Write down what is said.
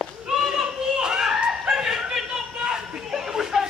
Toma, porra! Tem que respeitar o pai, porra!